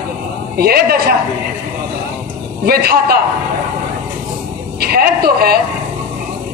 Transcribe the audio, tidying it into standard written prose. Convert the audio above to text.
यह दशा विधाता, खैर तो है।